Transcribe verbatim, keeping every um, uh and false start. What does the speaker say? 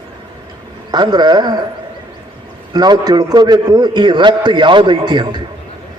ಅಂದ್ರ ನಾವು ತಿಳ್ಕೋಬೇಕು, ಈ ರಕ್ತ ಯಾವ್ದೈತಿ ಅಂತ.